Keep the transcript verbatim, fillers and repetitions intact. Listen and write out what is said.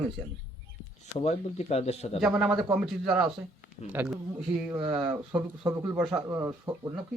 হয়েছি আমি। সবাই বলতে কাদের সাথে? যেমন আমাদের কমিটিতে যারা আছে, সবিকুল বর্ষা, ওর নাম কি?